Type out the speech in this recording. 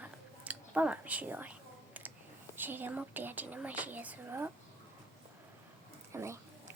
ဘာမှမရှိတော့တယ်။ရေခဲမုန့်တရားဒီနေ့မှရှိရဆိုတော့အမေ။